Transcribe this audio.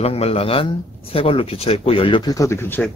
말랑말랑한 새 걸로 교체했고 연료 필터도 교체했고.